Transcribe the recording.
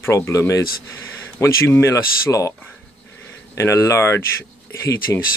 Problem is, once you mill a slot in a large heating